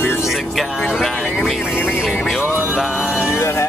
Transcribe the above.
A guy like me in your life.